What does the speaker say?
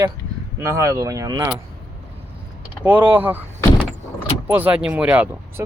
Нагадування на порогах, по задньому ряду. Все.